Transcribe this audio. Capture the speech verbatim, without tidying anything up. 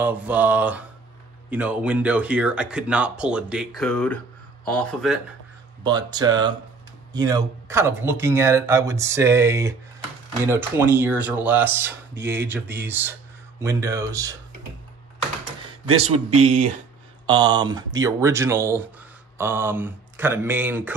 Of, uh, you know, a window here. I could not pull a date code off of it, but, uh, you know, kind of looking at it, I would say, you know, twenty years or less, the age of these windows. This would be um, the original um, kind of main